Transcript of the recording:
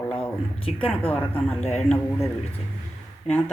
കൊള്ളാമെന്ന്. ചിക്കനൊക്കെ വറക്കാൻ നല്ല എണ്ണ കൂടുതൽ ഒഴിച്ച്. ഞാൻ.